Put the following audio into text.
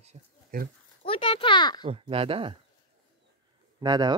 हेरौँ। उता छ। दादा दादा हो।